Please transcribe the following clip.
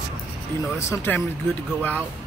You know, sometimes it's good to go out.